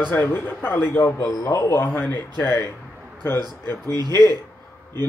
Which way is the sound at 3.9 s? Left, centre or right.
Right.